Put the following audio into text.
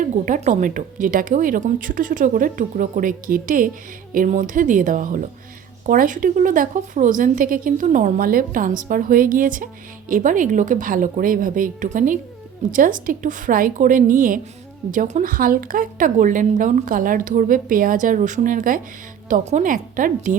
গোটা টমেটো, যেটাকেও এরকম ছোটো ছোটো করে টুকরো করে কেটে এর মধ্যে দিয়ে দেওয়া হলো। কড়াইশুঁটিগুলো দেখো ফ্রোজেন থেকে কিন্তু নর্মালে ট্রান্সফার হয়ে গিয়েছে। এবার এগুলোকে ভালো করে এভাবে একটুখানি জাস্ট একটু ফ্রাই করে নিয়ে যখন হালকা একটা golden brown colour ধরবে পেঁয়াজ আর রসুনের গায়ে, তখন একটা ডিম।